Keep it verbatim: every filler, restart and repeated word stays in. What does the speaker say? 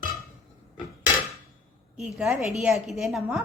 ಈಗ ರೆಡಿಯಾಗಿದೆ ನಮ್ಮ.